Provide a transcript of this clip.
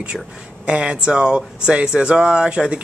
And so Sei says, oh, actually, I think